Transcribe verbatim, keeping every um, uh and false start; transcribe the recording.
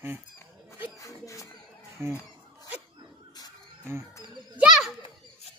हम्म। हम्म। हम्म। जा।